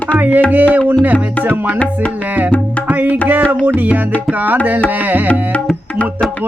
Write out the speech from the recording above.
அழகே உன்னை வச்ச மனசுல அழிக்க முடியாது காதல. முத்தம்.